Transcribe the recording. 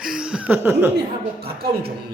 금미하고 가까운 종류.